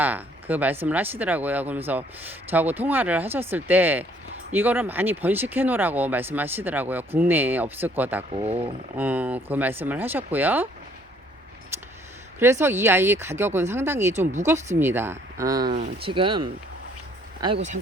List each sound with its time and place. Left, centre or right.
0.0 s speech: centre
8.3 s speech: right
9.0 s speech: centre
11.7 s a sound: centre
12.4 s speech: centre
15.7 s speech: right